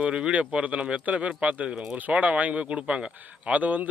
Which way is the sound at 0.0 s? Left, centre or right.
Right.